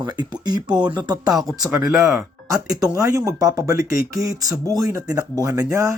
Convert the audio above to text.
Mga ipo-ipo natatakot sa kanila. At ito nga yung magpapabalik kay Kate sa buhay na tinakbuhan na niya.